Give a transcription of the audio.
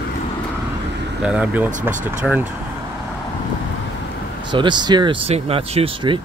That ambulance must have turned. So this here is St. Mathieu Street.